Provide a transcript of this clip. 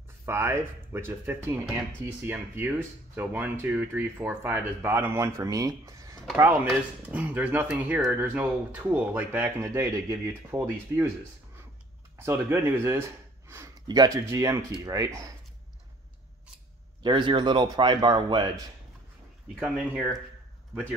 5, which is a 15 amp TCM fuse. So 1, 2, 3, 4, 5, this bottom one for me. Problem is, there's nothing here. There's no tool like back in the day to give you to pull these fuses. So the good news is, you got your GM key, right? There's your little pry bar wedge. You come in here with your